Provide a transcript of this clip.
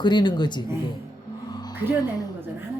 그리는 거지 그게. 네. 그려내는 거잖아.